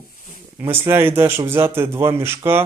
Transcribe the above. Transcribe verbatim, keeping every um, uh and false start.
Мисля йде, щоб взяти два мішка.